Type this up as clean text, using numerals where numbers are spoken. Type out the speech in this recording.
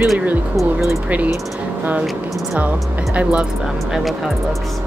Really, really cool, really pretty. You can tell, I love them. I love how it looks.